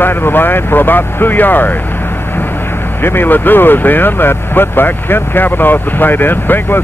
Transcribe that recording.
Side of the line for about 2 yards. Jimmy Ledoux is in at split back. Ken Kavanaugh is the tight end. Benglis